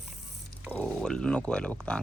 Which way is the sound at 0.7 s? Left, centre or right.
Centre.